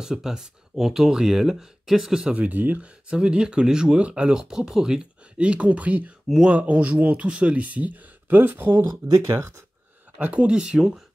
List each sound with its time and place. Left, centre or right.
0.0 s speech: centre
2.3 s speech: right
3.1 s speech: centre; by 8.8 s right
9.0 s speech: right
10.2 s speech: right
10.6 s speech: centre